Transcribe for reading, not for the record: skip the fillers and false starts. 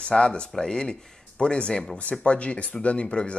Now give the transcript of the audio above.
Para ele. Por exemplo, você pode, estudando improvisação,